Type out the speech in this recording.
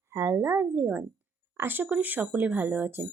Hello everyone, আশা করি সকলে ভালো আছেন।